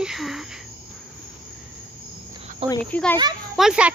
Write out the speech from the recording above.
Oh, and if you guys, one sec.